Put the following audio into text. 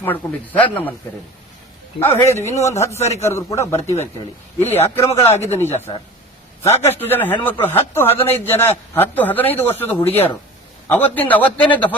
ಮಾಡ್ಕೊಂಡಿದ್ವಿ ಸರ್, ನಮ್ಮನ್ನು ಕರೀರಿ. ನಾವು ಹೇಳಿದ್ವಿ, ಇನ್ನೂ ಒಂದು 10 ಸಾರಿ ಕರೆದ್ರು ಕೂಡ ಬರ್ತೀವಿ ಅಂತ ಹೇಳಿ. ಇಲ್ಲಿ ಅಕ್ರಮಗಳಾಗಿದ್ದು ನಿಜ ಸರ್. ಸಾಕಷ್ಟು ಜನ ಹೆಣ್ಮಕ್ಳು, 10-15 ಜನ, 10-15 ವರ್ಷದ ಹುಡುಗಿಯರು ಅವತ್ತಿಂದ ಅವತ್ತೇನೆ ದಫನ್.